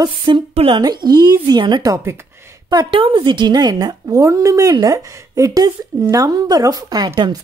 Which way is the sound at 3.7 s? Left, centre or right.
Right.